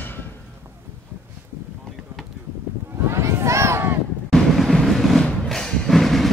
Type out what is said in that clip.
Morning to all of you.